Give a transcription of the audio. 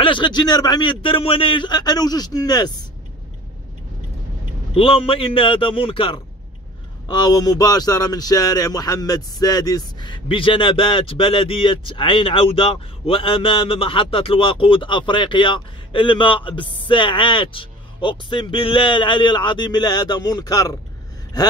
علاش غتجيني 400 درهم وأنا وجوج الناس؟ اللهم ان هذا منكر. ومباشرة من شارع محمد السادس بجنبات بلدية عين عودة وأمام محطة الوقود أفريقيا، الماء بالساعات. أقسم بالله العلي العظيم لا هذا منكر.